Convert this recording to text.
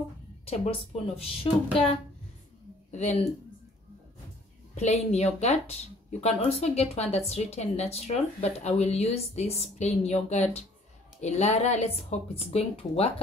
Tablespoon of sugar, then plain yogurt. You can also get one that's written natural, but I will use this plain yogurt Elara. Let's hope it's going to work.